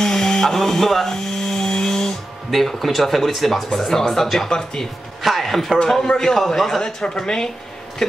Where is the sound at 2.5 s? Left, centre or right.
Centre.